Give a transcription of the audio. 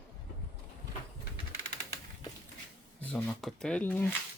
Зона котельні.